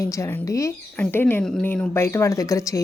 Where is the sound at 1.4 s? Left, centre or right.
Centre.